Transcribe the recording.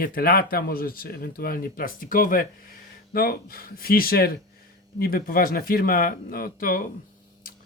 Te lata może, czy ewentualnie plastikowe. No, Fisher, niby poważna firma, no to.